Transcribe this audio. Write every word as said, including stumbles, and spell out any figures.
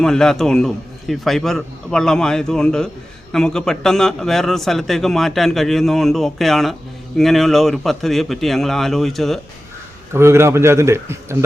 അല്ലാത്തതുകൊണ്ടും ഈ ഫൈബർ വള്ളമായതുകൊണ്ട് നമുക്ക് പെട്ടെന്ന് വേറൊരു സ്ഥലത്തേക്ക് മാറ്റാൻ കഴിയുന്നതുകൊണ്ടും ഒക്കെയാണ് ഇങ്ങനെയുള്ള ഒരു പദ്ധതിയെപ്പറ്റി ഞങ്ങൾ ആലോചിച്ചത്. കവിയൂർ ഗ്രാമപഞ്ചായത്തിന്റെ.